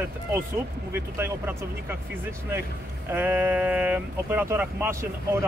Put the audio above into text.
osób. Mówię tutaj o pracownikach fizycznych, operatorach maszyn oraz